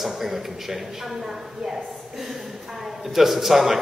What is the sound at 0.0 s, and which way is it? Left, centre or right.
A man's voice, centre.